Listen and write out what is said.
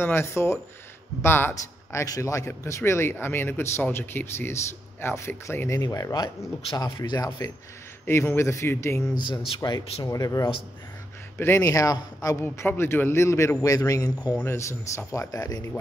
Than I thought, but I actually like it because really, I mean, a good soldier keeps his outfit clean anyway, right? And looks after his outfit, even with a few dings and scrapes and whatever else. But anyhow, I will probably do a little bit of weathering in corners and stuff like that anyway.